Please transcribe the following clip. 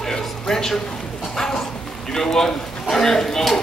Yes. Rancho, I don't. You know what? I Rancho.